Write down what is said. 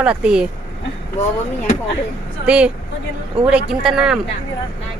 ละตี บ่มีหยังของเลย ตีอู้ได้กินแต่น้ำ